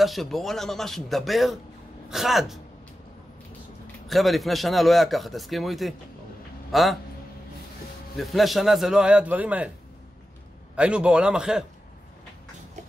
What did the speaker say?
שבורא עולם ממש מדבר חד. חבר'ה, לפני שנה לא היה ככה, תסכימו איתי? אה? לפני שנה זה לא היה הדברים האלה. היינו בעולם אחר.